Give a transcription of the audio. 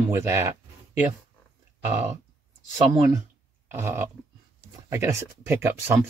With that, if someone, I guess, pick up something.